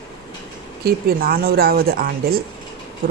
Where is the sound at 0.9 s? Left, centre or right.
Right.